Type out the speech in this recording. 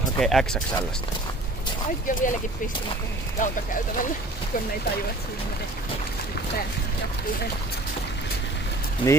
Hakee XXL:stä. Kaikki on vieläkin pistänyt tuohon jalkakäytävälle, kun ne ei tajua, että siinä menee sitten jatkuu ne. Niin.